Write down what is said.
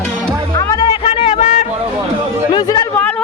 আমাদের এখানে এবার মিউজিক্যাল বল।